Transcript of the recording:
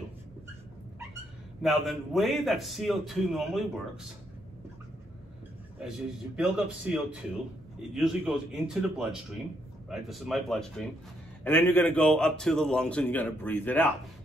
Now, the way that CO2 normally works, as you build up CO2, it usually goes into the bloodstream, right? This is my bloodstream. And then you're gonna go up to the lungs and you're gonna breathe it out.